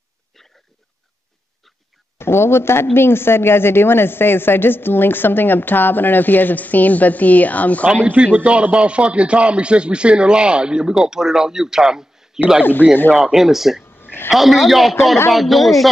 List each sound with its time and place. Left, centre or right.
2.1 s speech: left
7.9 s a man's voice: centre
13.9 s a sound: left
14.3 s a man's voice: centre